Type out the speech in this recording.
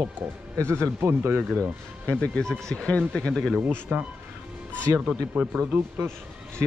Poco. Ese es el punto, yo creo. Gente que es exigente, gente que le gusta cierto tipo de productos,